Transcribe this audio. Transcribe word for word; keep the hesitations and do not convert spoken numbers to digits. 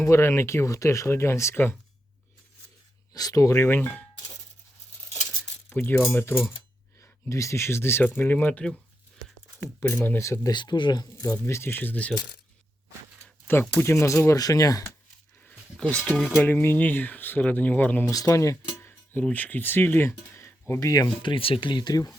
Вареників теж радянська, сто гривень, по діаметру двісті шістдесят міліметрів. Пельмениця десь теж, да, двісті шістдесят. Так, потім на завершення каструлька алюміній, всередині в гарному стані, ручки цілі, об'єм тридцять літрів.